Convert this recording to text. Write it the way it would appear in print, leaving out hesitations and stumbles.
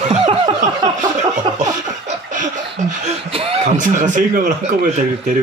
강사가 3명을 한꺼번에 데리고.